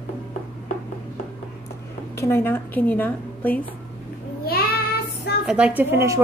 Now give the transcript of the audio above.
Can I not? Can you not, please? Yes. I'd like to finish.